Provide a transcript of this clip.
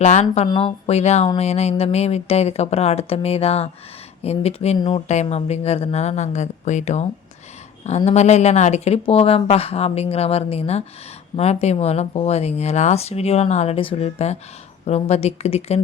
Plan பண்ணோம், போய் தான் ஆகணும். ஏன்னா இந்த மே விட்டால் இதுக்கப்புறம் அடுத்த மே தான், in between no time அப்படிங்கிறதுனால நாங்கள் போயிட்டோம். அந்த மாதிரிலாம் இல்லை, நான் அடிக்கடி போவேன்ப்பா அப்படிங்கிற மாதிரி இருந்தீங்கன்னா மழை பெய்யும் போதெல்லாம் போகாதீங்க. லாஸ்ட் வீடியோவில் நான் ஆல்ரெடி சொல்லியிருப்பேன், ரொம்ப திக்கு திக்குன்னு.